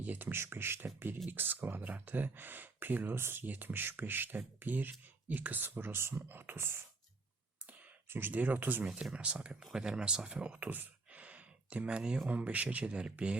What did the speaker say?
75-də 1 x kvadratı plus 75-də 1 x vurulsun 30. Çünki deyir 30 metr məsafə. Bu qədər məsafə 30-dur. Deməli 15-ə gedər 5.